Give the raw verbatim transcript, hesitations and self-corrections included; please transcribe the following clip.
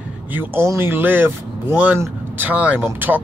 You only live one time. I'm talking.